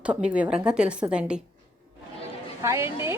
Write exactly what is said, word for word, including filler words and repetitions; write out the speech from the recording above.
మీకు వివరంగా తెలుస్తుందండి. హాయ్ అండి.